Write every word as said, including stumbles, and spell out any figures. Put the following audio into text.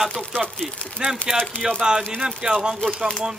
Csak ki. Nem kell kiabálni, nem kell hangosan mondani.